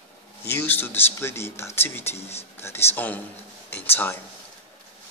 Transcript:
Used to display the activities that is on in time.